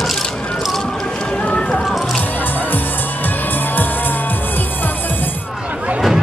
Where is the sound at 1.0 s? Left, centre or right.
Centre.